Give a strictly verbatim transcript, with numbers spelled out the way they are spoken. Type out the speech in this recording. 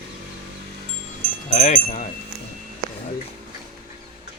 Hey, hi.